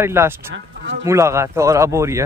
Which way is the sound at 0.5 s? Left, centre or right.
Right.